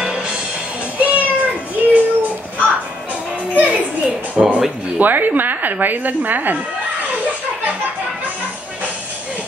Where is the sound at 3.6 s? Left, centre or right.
Right.